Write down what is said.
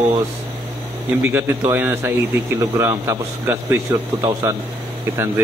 Yung bigat nito ay nasa 80 kg. Tapos gas pressure 2,800.